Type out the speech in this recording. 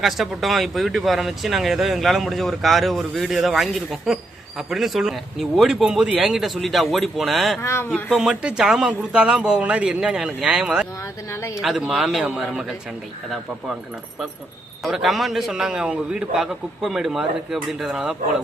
கஷ்டப்பட்டோம். இப்போ யூடியூப் ஆரம்பிச்சு நாங்கள் ஏதோ எங்களால் முடிஞ்ச ஒரு காரு ஒரு வீடு ஏதோ வாங்கியிருக்கோம் அப்படின்னு சொல்லுங்க. நீ ஓடி போகும்போது என்கிட்ட சொல்லிட்டா ஓடி போனேன், இப்போ மட்டும் சாமான் கொடுத்தாதான் போகணும்னா இது என்ன எனக்கு நியாயமா தான்? அதனால அது மாமியா மருமகள் சண்டை. அதான் அப்பப்போ அங்கே நடக்கும். அப்புறம் கமாண்டு சொன்னாங்க, உங்க வீடு பார்க்க குப்பை மேடு மாதிரி இருக்கு அப்படின்றதுனால தான் போல.